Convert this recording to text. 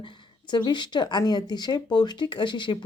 चविष्ट आणि अतिशय पौष्टिक अशी शेपू.